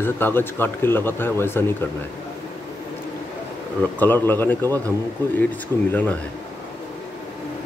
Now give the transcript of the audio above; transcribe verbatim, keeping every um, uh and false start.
जैसे कागज़ काट के लगाता है वैसा नहीं करना है। कलर लगाने के बाद हमको एड्स को मिलाना है।